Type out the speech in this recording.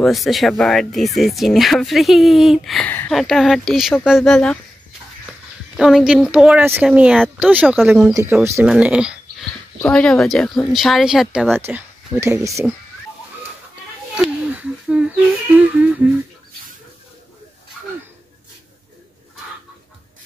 অবস্থা সবার, this is Jini Afrin. হাঁটাহাঁটি সকালবেলা, অনেকদিন পর আজকে আমি এত সকালে ঘুম থেকে উঠছি। মানে কয়টা বাজে এখন? 7:30 বাজে, উঠে গেছি।